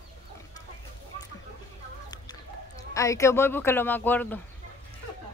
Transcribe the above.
Ahí que voy porque lo más gordo.